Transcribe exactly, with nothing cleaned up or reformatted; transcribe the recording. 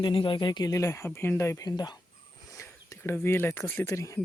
त्यांनी काय काय केलेलं आहे. हा भेंडा आहे, भेंडा. तिकडे वेल आहेत कसली तरी.